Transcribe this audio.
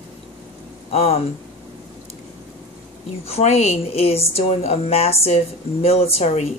Ukraine is doing a massive military